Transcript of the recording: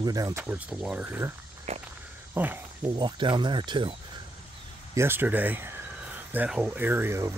We'll go down towards the water here. Oh, we'll walk down there too. Yesterday, that whole area over